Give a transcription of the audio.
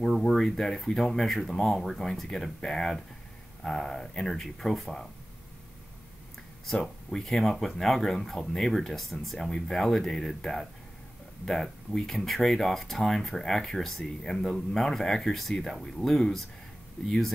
We're worried that if we don't measure them all, we're going to get a bad energy profile. So we came up with an algorithm called neighbor distance, and we validated that we can trade off time for accuracy, and the amount of accuracy that we lose using